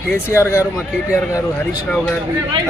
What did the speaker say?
కేసీఆర్ గారు, మా కేటీఆర్ గారు, హరీష్ రావు గారిని.